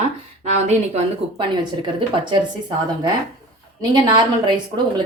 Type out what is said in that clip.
நான் வந்து இன்றைக்கி வந்து குக் பண்ணி வச்சுருக்கிறது பச்சரிசி சாதங்க. நீங்கள் நார்மல் ரைஸ் கூட உங்களுக்கு.